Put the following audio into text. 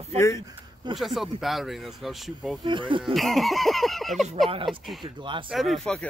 I wish I sold the battery in this, 'cause I'll shoot both of you right now. I just roundhouse kick your glasses. That'd be fucking.